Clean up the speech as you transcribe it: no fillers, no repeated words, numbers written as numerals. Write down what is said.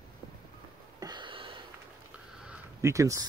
You can